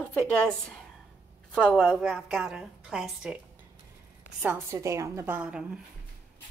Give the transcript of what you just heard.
If it does flow over, I've got a plastic saucer there on the bottom.